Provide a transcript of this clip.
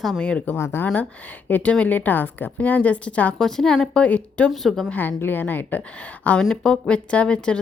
സമയമെടുക്കും. അതാണ് ഏറ്റവും വലിയ ടാസ്ക്. അപ്പോൾ ഞാൻ ജസ്റ്റ് ചാക്കോച്ചനാണ് ഇപ്പോൾ ഏറ്റവും സുഖം ഹാൻഡിൽ ചെയ്യാനായിട്ട്. അവനിപ്പോൾ വെച്ചാൽ.